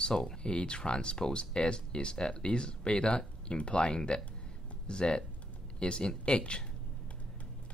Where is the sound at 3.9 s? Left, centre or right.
Left.